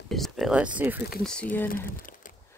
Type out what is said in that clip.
But let's see if we can see anything.